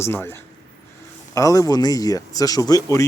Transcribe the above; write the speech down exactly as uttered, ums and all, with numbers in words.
Знає. Але вони є. Це що ви.